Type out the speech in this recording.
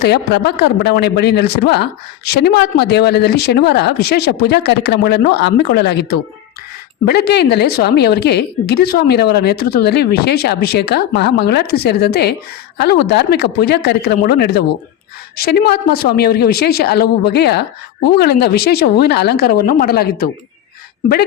ಪ್ರಭಾಕರ್ ಬಡಾವಣೆ ಬಳಿ ನೆಲೆಸಿರುವ ಶನಿಮಹಾತ್ಮ ದೇವಾಲಯದಲ್ಲಿ ಶನಿವಾರ ವಿಶೇಷ ಪೂಜಾ ಕಾರ್ಯಕ್ರಮಗಳನ್ನು ಹಮ್ಮಿಕೊಳ್ಳಲಾಗಿತ್ತು. ಬೆಳಗ್ಗೆಯಿಂದಲೇ ಸ್ವಾಮಿಯವರಿಗೆ ಗಿರಿಸ್ವಾಮಿರವರ ನೇತೃತ್ವದಲ್ಲಿ ವಿಶೇಷ ಅಭಿಷೇಕ, ಮಹಾಮಂಗಳಾರತಿ ಸೇರಿದಂತೆ ಹಲವು ಧಾರ್ಮಿಕ ಪೂಜಾ ಕಾರ್ಯಕ್ರಮಗಳು ನಡೆದವು. ಶನಿಮಹಾತ್ಮ ಸ್ವಾಮಿಯವರಿಗೆ ವಿಶೇಷ ಹಲವು ಬಗೆಯ ಹೂವುಗಳಿಂದ ವಿಶೇಷ ಹೂವಿನ ಅಲಂಕಾರವನ್ನು ಮಾಡಲಾಗಿತ್ತು. ಬೆಳಗ್ಗೆ.